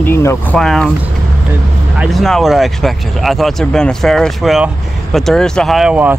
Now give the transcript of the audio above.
No clowns. It's not what I expected. I thought there'd been a Ferris wheel, but there is the Hiawatha.